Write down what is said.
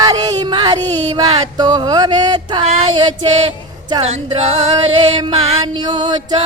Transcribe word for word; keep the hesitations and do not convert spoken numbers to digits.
તારી મારી વાતો હવે થાય છે. ચંદ્ર રે માન્યો.